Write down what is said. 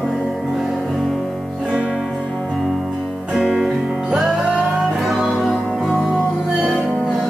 Black on a moonlit night.